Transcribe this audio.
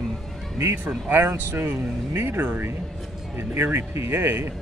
Mead from Ironstone Meadery in Erie, PA.